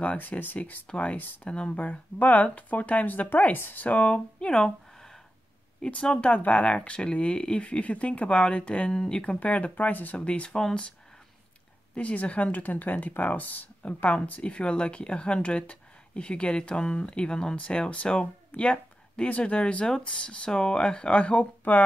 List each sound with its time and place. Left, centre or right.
0.3 s speech: left
4.4 s speech: left
4.6 s a sound: centre
5.8 s speech: left
8.9 s speech: centre
9.4 s speech: left
10.1 s speech: left
11.9 s speech: left